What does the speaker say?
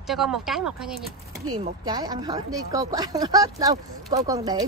Cho con một trái một thôi nghe gì? Gì một trái ăn hết đi, cô có ăn hết đâu. Cô còn để.